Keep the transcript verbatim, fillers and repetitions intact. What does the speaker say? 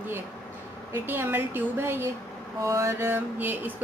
ये अस्सी M L tube है ये, और ये इसको।